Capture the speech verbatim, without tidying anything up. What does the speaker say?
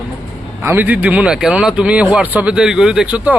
আমি দি দিব না, কেননা তুমি হোয়াটসঅ্যাপে দেরি করে দেখছো তো।